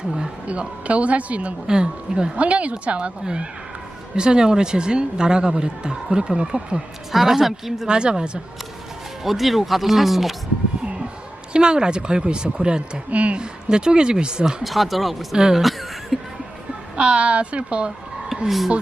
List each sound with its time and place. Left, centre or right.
0.4 s speech: right; by 7.9 s centre
7.9 s speech: centre
9.2 s speech: centre
11.5 s speech: centre
13.1 s speech: right
13.4 s speech: centre
14.6 s speech: centre
15.4 s speech: centre
16.1 s a sound: centre
17.0 s speech: right
18.4 s speech: centre